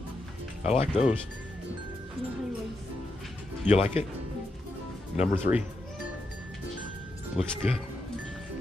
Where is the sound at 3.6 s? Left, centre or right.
Left.